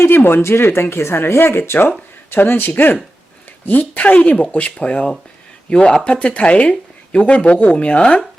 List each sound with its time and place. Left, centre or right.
0.0 s speech: left
0.4 s speech: left